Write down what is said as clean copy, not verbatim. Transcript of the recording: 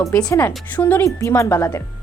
বেছে নেন সুন্দরী বিমানবালাদের।